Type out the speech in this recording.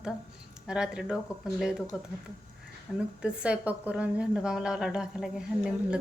होतं. रात्री डोकं पण लय दुखत होतं. नुकतंच स्वयंपाक करून झेंडूबाम लावला डोक्याला की ह्यांनी म्हणलं.